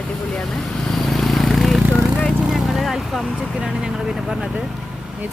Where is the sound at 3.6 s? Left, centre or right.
Centre.